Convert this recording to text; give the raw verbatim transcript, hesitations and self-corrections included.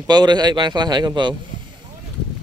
ពៅរើសអីបានខ្លះហើយកូនពៅ?